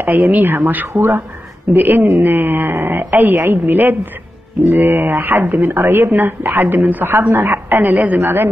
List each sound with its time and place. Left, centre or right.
0.0 s a woman's voice: right